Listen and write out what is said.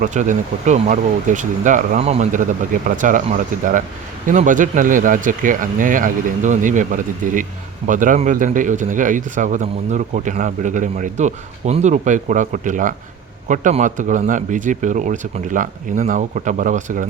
ಪ್ರಚೋದನೆ ಕೊಟ್ಟು ಮಾಡುವ ಉದ್ದೇಶದಿಂದ ರಾಮ ಮಂದಿರದ ಬಗ್ಗೆ ಪ್ರಚಾರ ಮಾಡುತ್ತಿದ್ದಾರೆ. ಇನ್ನು ಬಜೆಟ್ನಲ್ಲಿ ರಾಜ್ಯಕ್ಕೆ ಅನ್ಯಾಯ ಆಗಿದೆ ಎಂದು ನೀವೇ ಬರೆದಿದ್ದೀರಿ. ಭದ್ರಾ ಮೇಲ್ದಂಡೆ ಯೋಜನೆಗೆ 5300 ಕೋಟಿ ಹಣ ಬಿಡುಗಡೆ ಮಾಡಿದ್ದು ₹1 ಕೂಡ ಕೊಟ್ಟಿಲ್ಲ. ಕೊಟ್ಟ ಮಾತುಗಳನ್ನು ಬಿಜೆಪಿಯವರು ಉಳಿಸಿಕೊಂಡಿಲ್ಲ. ಇನ್ನು ನಾವು ಕೊಟ್ಟ ಭರವಸೆಗಳನ್ನು.